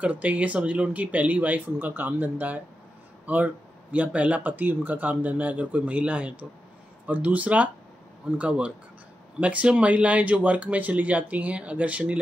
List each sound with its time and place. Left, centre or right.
0.0 s speech: centre